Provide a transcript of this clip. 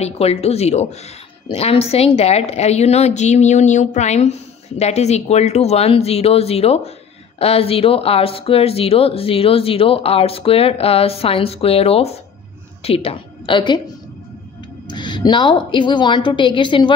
Equal to 0. I'm saying that you know G mu nu prime, that is equal to 1 0 0 0 r square 0 0 0 r square sine square of theta. Okay, now if we want to take its inverse.